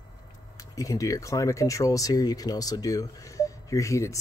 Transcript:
You can do your climate controls here. You can also do your heated